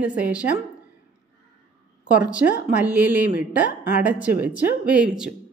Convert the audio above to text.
ശേഷം കുറച്ച് മല്ലിയിലയും ഇട്ട് അടച്ച് വെച്ച് വേവിച്ചു.